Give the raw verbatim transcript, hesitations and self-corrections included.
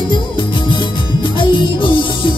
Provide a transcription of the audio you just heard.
ꯑꯩꯕꯨꯁꯨ.